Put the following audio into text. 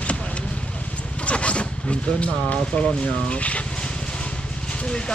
认真啊，烧到你啊。